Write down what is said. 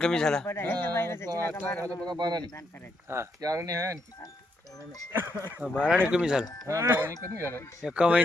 कमी झाला. आता झालं बघा 12. 4 आहे आणखी. 12ने कमी झाला. हा, 12 कमी झाला. एका महिन्यात.